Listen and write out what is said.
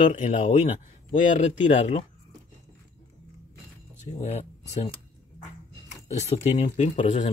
En la bobina. Voy a retirarlo. Sí, voy a hacer... Esto tiene un pin, por eso se